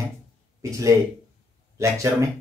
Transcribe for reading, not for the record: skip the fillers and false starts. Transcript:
पिछले लेक्चर में।